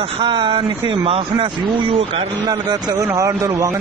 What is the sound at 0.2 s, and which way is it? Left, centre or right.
Speech, right.